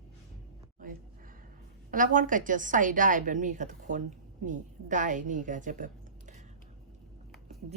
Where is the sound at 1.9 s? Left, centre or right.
Centre.